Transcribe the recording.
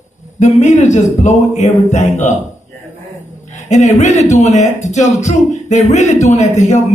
The media just blow everything up. And they really doing that, to tell the truth, they really doing that to help.